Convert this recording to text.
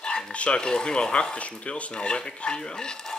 En de suiker wordt nu al hard, dus je moet heel snel werken, zie je wel.